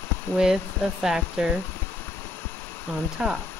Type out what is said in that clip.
with a factor on top.